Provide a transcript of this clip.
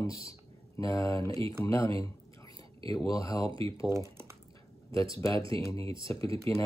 Na naikom namin, it will help people that's badly in need sa Pilipinas.